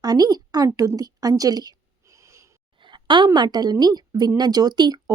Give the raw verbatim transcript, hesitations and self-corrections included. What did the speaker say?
అని అంటుంది అంజలి. ఆ మాటలని విన్న జ్యోతి.